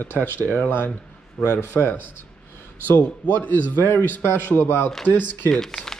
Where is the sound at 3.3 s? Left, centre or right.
Left.